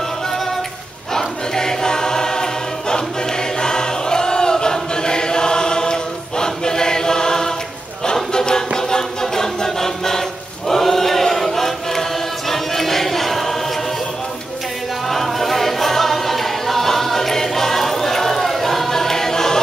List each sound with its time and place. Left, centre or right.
1.1 s choir: centre
8.0 s music: left
10.7 s choir: centre
15.0 s a capella: centre